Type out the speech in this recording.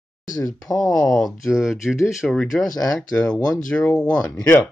This is Paul, the Judicial Redress Act 101. Yeah.